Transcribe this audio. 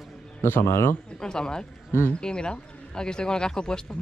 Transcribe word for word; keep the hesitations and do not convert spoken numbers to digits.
No está mal, ¿no? No está mal. Mm. Y mira, aquí estoy con el casco puesto.